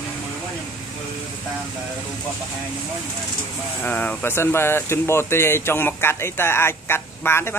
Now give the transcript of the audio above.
ខ្ញុំមើលមកខ្ញុំធ្វើទៅតាមដែលរូបគាត់បង្ហាញខ្ញុំមកខ្ញុំអាចធ្វើបាន។ បើសិនបើជនបរទេសអីចង់មកកាត់អីតើអាចកាត់បានទេ?